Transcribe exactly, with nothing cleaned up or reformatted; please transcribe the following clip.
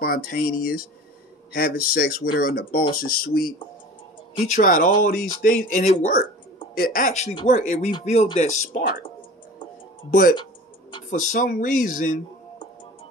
Spontaneous, having sex with her on the boss's suite. He tried all these things and it worked. It actually worked. It revealed that spark. But for some reason,